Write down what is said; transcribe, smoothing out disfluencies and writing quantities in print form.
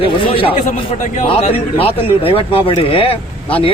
ಒಂದು ನಿಮಿಷ. ಇದಕ್ಕೆ ಸಂಬಂಧಪಟ್ಟಂಗೆ ಮಾತನ್ನು ಡೈವರ್ಟ್ ಮಾಡಬೇಡಿ. ನಾನು.